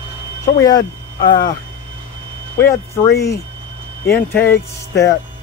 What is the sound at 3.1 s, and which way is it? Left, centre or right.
Speech, centre.